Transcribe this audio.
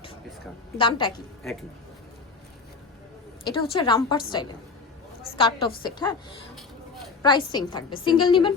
Skirt. দামটা কি? একই। এটা হচ্ছে রামপার স্টাইলে skirt top set. হ্যাঁ, প্রাইস সেম থাকবে। সিঙ্গেল নেবেন।